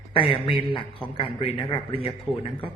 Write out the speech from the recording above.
แต่ main หลักของการเรียนในระดับปริญญาโทนั้นก็